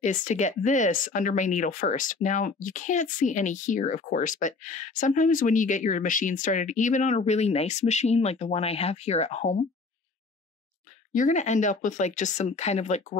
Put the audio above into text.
is to get this under my needle first. Now, you can't see any here, of course, but sometimes when you get your machine started, even on a really nice machine like the one I have here at home, you're going to end up with like just some kind of like